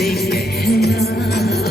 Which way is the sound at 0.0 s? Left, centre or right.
Left.